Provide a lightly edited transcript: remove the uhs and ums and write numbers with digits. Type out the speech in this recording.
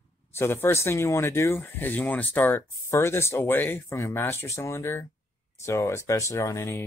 So the first thing you want to do is you want to start furthest away from your master cylinder. So especially on any